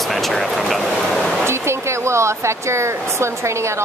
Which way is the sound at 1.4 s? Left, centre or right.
Right.